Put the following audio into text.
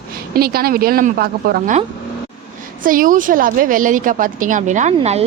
இன்றைக்கான வீடியோவில் நம்ம பார்க்க போகிறோங்க. ஸோ யூஸ்வலாகவே வெள்ளரிக்காய் பார்த்துட்டிங்க அப்படின்னா நல்ல